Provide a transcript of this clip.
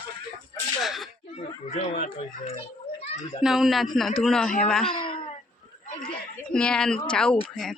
નવનાથનો ધૂણો હે વા, ત્યાં જાવું હે.